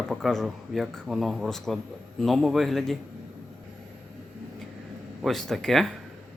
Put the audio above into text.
Покажу, як воно в розкладному вигляді. Ось таке.